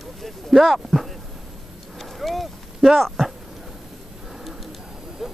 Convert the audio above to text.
Ja. Ja.